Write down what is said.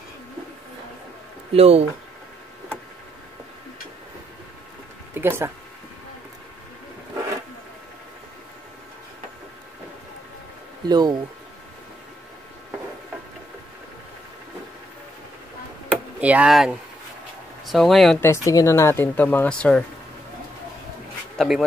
Low. Tigas ah. Low. Yan. So ngayon, testingin na natin to mga sir. Tabi mo.